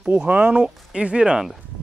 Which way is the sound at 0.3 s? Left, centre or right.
Right.